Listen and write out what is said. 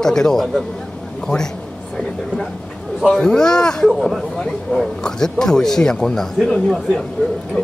たけど、これうわー、これ絶対美味しいやん、こんなん。